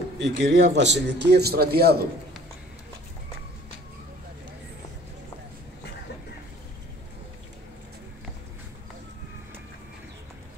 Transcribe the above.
Η κυρία Βασιλική Ευστρατιάδου.